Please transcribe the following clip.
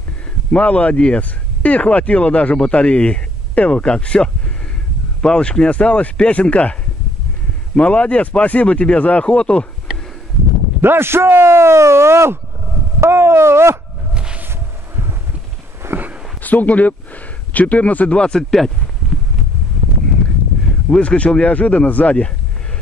Молодец. И хватило даже батареи. Эва как, все. Палочек не осталось. Песенка. Молодец, спасибо тебе за охоту. Дошел! О-о-о! Стукнули 14:25. Выскочил неожиданно сзади.